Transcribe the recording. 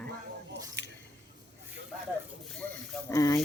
Ai.